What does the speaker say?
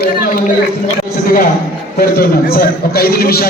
అందజేస్తున్నదిగా కోరుతున్నాను సార్. ఒక 5 నిమిషాలు.